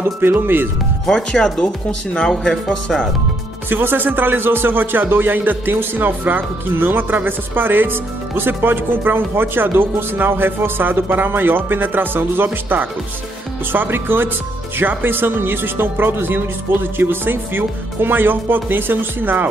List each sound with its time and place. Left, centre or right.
0.0 s a man's voice: right
1.0 s speech: centre
3.7 s a man's voice: right
13.7 s a man's voice: right